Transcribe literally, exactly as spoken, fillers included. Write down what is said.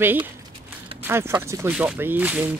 Me, I've practically got the evening.